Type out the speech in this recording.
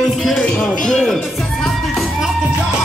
Okay, 1, 2.